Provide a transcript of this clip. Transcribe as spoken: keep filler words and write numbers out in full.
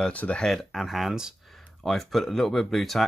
Uh, to the head and hands. I've put a little bit of blue tack.